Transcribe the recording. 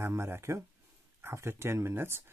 घाममा राख्यो। After 10 minutes.